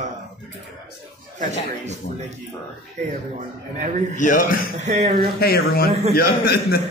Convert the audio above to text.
Catchphrase for Nikki. Hey everyone, and every Yep. Hey everyone. Hey everyone. Yep.